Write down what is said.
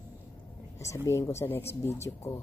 Sasabihin ko sa next video ko.